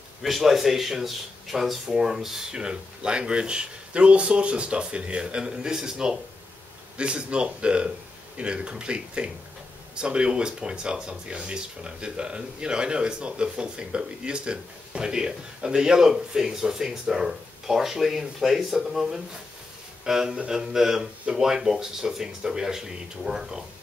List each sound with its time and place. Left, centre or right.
0.2 s speech: centre